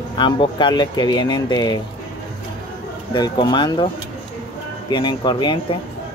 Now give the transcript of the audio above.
Ambos cables que vienen del comando tienen corriente.